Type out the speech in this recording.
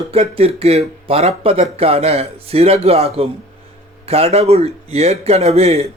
சொர்க்கத்திற்கு பறப்பதற்கான சிறகு ஆகும். கடவுள் ஏற்கனவே.